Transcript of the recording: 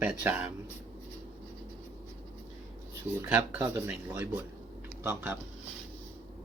83 0ครับ เข้าตำแหน่งร้อยบน ถูกต้องครับ